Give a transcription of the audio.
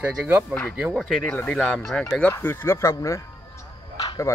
Xe trả góp mà giờ chị không có xe đi là đi làm ha, trả góp chưa góp xong nữa. Các bạn.